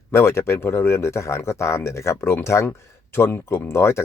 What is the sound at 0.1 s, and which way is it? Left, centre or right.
Speech, left.